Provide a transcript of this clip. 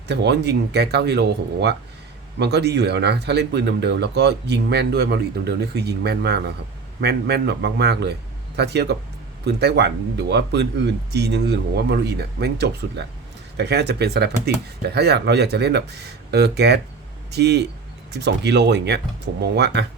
แต่ผมว่าจริงๆแก๊ส9กิโลผมว่า มันก็ดีอยู่แล้วนะ ถ้าเล่นปืนเดิมๆแล้วก็ยิงแม่นด้วยมารุอิเดิมๆนี่คือยิงแม่นมากนะครับ แม่นแม่นแบบมากๆเลย ถ้าเทียบกับปืนไต้หวันหรือว่าปืนอื่นจีนอย่างอื่นผมว่ามารุอิเนี่ยแม่งจบสุดแหละ แต่แค่อาจจะเป็นสแลปพลาสติก แต่ถ้าเราอยากจะเล่นแบบเออแก๊สที่ 12 กิโลอย่างเงี้ย ผมมองว่าอ่ะ